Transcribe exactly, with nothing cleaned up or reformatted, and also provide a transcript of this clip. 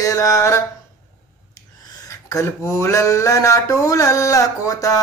లార కలుపులల్ల నాటులల్ల కోత.